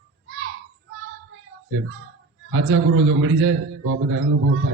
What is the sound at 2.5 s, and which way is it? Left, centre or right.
A man's voice, right.